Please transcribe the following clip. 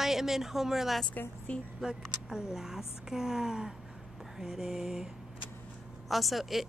I am in Homer, Alaska. See, look, Alaska. Pretty. Also, it